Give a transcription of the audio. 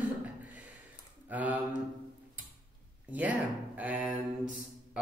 Yeah, and